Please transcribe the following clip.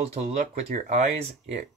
To look with your eyes.